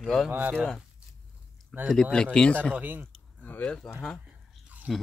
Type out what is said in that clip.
Triple 15. Eso, ajá.